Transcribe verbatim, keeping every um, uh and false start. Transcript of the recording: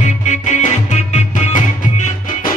(no speech)